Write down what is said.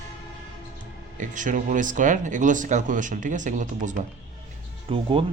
100-র উপর স্কোয়ার। এগুলো হচ্ছে ক্যালকুলেশন, ঠিক আছে? এগুলো তো বুঝবা। 2 গুণ।